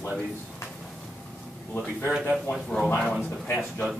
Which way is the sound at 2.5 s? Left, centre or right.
Centre.